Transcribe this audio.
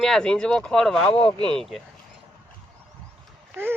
આ ઝીંઝવો ખડ વાવો કી કે.